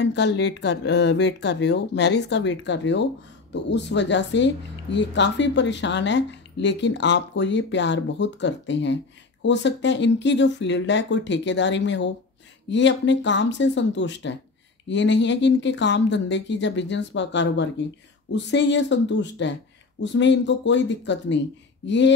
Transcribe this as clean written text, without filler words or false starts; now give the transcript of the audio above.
का वेट कर रहे हो, मैरिज का वेट कर रहे हो, तो उस वजह से ये काफ़ी परेशान है, लेकिन आपको ये प्यार बहुत करते हैं। हो सकता है इनकी जो फील्ड है कोई ठेकेदारी में हो, ये अपने काम से संतुष्ट है। ये नहीं है कि इनके काम धंधे की या बिजनेस कारोबार की, उससे ये संतुष्ट है, उसमें इनको कोई दिक्कत नहीं। ये।